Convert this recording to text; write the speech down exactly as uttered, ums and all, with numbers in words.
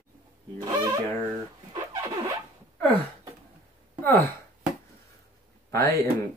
Here we go. Uh, uh. I am.